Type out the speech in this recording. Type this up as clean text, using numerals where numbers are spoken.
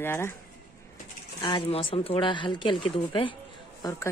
नज़ारा। आज मौसम थोड़ा हल्की हल्की धूप है और।